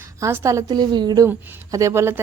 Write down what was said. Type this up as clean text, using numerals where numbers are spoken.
ആ സ്ഥലത്തിൽ വീടും അതേപോലെ.